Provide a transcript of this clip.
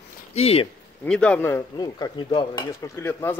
И недавно, ну как недавно, несколько лет назад,